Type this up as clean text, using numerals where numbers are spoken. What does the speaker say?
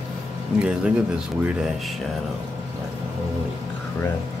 You guys, look at this weird ass shadow. Like, holy crap.